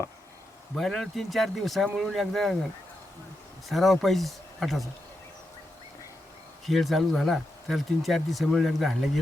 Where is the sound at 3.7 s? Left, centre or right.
Centre.